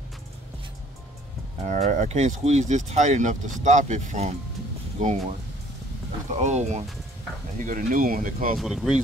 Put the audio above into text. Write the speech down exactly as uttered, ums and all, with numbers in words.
All right, I can't squeeze this tight enough to stop it from going. That's the old one. And here go the new one that comes with a grease.